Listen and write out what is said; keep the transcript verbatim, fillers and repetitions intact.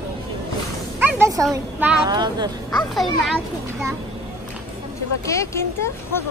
أنا بسوي معاك. حاضر. أسوي معاك كذا. تبغى كيك انت؟ خذ.